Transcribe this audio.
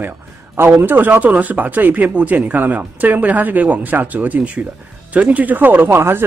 没有啊？我们这个时候要做呢是把这一片部件，你看到没有？这片部件它是可以往下折进去的。折进去之后的话呢，它是。